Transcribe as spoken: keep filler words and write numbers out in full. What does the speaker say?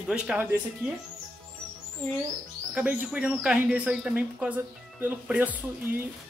Dois carros desse aqui. E acabei adquirindo um carrinho desse aí também por causa pelo preço e